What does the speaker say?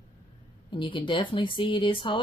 And you can definitely see it is